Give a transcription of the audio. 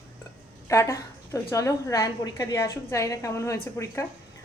Tata. তো চলো Ryan পরীক্ষা দিয়ে আসুক, জানি না কেমন হয়েছে পরীক্ষা।